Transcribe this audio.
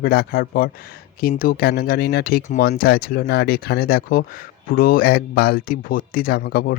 রাখার পর, কিন্তু কেন জানি না ঠিক মন চাইছিল না। আর এখানে দেখো পুরো এক বালতি ভর্তি জামা কাপড়।